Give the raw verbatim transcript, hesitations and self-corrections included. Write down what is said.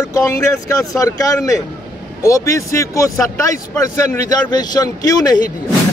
कांग्रेस का सरकार ने O B C को सत्ताईस परसेंट रिजर्वेशन क्यों नहीं दिया?